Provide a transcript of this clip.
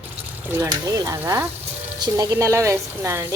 ఇదిగోండి, ఇలాగా చిన్న గిన్నెలో వేసుకున్నానండి.